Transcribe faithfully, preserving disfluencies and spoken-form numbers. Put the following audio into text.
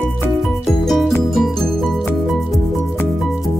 (no speech)